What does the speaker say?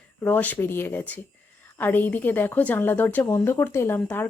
রস বেরিয়ে গেছে। আর এইদিকে দেখো জানলা দরজা বন্ধ করতে এলাম, তার